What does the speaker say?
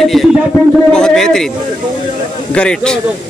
बहुत बेहतरीन, ग्रेट।